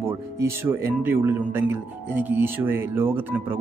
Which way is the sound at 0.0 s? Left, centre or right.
Centre.